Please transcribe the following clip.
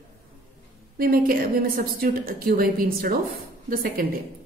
We may substitute Q by P instead of the second term.